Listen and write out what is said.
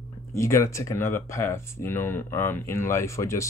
You gotta take another path, you know, in life, or just.